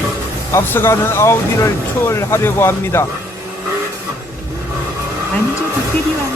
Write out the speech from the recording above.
앞서가는 아우디를 추월하려고 합니다. 아니죠, 도깨비왕.